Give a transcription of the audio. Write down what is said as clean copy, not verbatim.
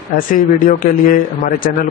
ऐसी वीडियो के लिए हमारे चैनल।